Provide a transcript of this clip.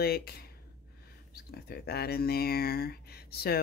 I'm just gonna throw that in there. So